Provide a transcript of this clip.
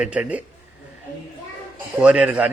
పెట్టండి. కొరియర్ కానీ.